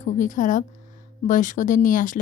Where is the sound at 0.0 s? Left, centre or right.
Left.